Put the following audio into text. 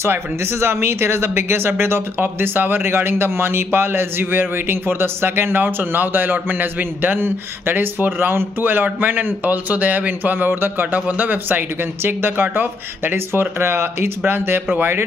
So hi friend, this is Amit. Here is the biggest update of this hour regarding the Manipal, as you were waiting for the second round. So now the allotment has been done, that is for round 2 allotment, and also they have informed about the cutoff on the website. You can check the cutoff, that is for each branch they have provided.